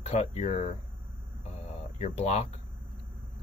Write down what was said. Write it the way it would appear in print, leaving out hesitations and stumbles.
Cut your block.